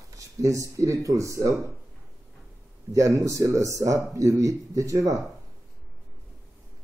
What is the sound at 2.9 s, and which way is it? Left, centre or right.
Speech, right.